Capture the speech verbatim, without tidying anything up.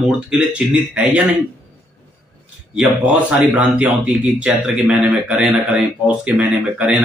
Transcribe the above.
मुहूर्त के लिए चिन्हित है या नहीं। या बहुत सारी भ्रांतियां होती है कि चैत्र के महीने में करें ना करें, पौष के महीने में करें।